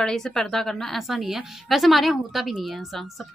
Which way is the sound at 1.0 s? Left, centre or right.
Centre.